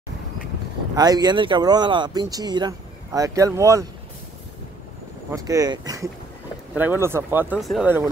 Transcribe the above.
Ahí viene el cabrón a la pinche ira. Aquí al mall. Porque traigo los zapatos, mira, de.